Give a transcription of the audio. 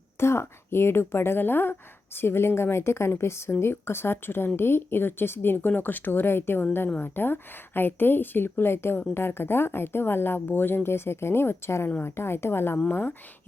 7 పడగల శివలింగం అయితే కనిపిస్తుంది. ఒక్కసారి చూడండి. ఇది వచ్చేసి దీనికి కూడా ఒక స్టోరీ అయితే ఉందన్నమాట. అయితే శిల్పులు అయితే ఉంటారు కదా, అయితే వాళ్ళ భోజనం చేసేకని వచ్చారనమాట. అయితే వాళ్ళ అమ్మ.